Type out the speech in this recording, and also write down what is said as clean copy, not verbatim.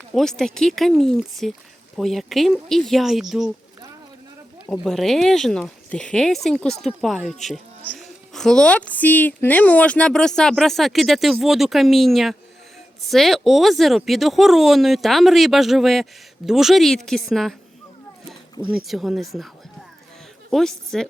Ось такі камінці, по яким і я йду. Обережно, тихесенько ступаючи. Хлопці, не можна кидати в воду каміння. Це озеро під охороною, там риба живе, дуже рідкісна. Вони цього не знали. Ось це.